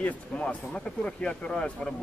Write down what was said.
Есть масса, на которых я опираюсь в работе.